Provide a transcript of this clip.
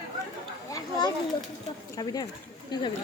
খাবি না? কি খাবি?